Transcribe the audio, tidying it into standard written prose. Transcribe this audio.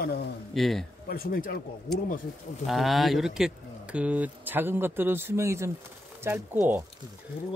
예. 빨리 수명이 짧고 고루만 좀 아, 요렇게 그 작은 것들은 수명이 좀 짧고. 그죠.